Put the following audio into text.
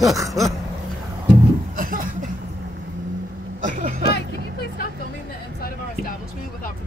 Hi, can you please stop filming the inside of our establishment without